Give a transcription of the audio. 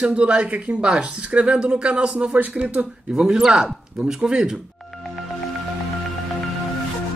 Deixando o like aqui embaixo, se inscrevendo no canal se não for inscrito e vamos lá, vamos com o vídeo.